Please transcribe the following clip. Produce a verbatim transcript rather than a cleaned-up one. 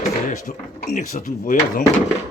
Zresztą niech se tu pojedzą.